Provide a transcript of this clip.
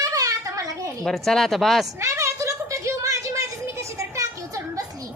बाया, आता मला घ्यायला. बरं चला आता बास. नाही बाया, तुला कुठं घेऊ? माझी माझीच मी कशी तर टाकी चढून बसली.